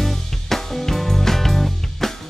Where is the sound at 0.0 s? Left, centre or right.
Centre.